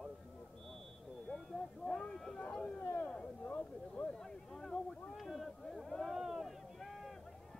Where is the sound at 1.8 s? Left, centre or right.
Centre.